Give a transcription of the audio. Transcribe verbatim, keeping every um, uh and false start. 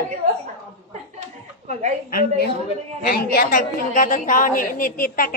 Ang ang giatag pinugatan sa ni, ni tita.